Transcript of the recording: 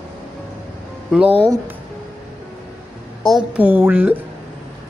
Lampe, ampoule.